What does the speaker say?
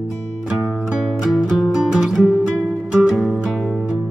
(no speech)